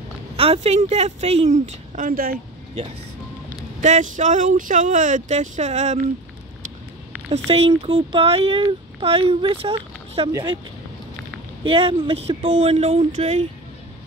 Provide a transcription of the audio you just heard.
I think they're themed, aren't they? Yes. I also heard there's a theme called Bayou River, something. Yeah, Mr. Ball and Laundry.